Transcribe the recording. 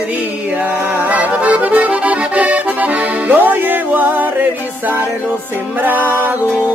Día. Lo llevo a revisar los sembrados.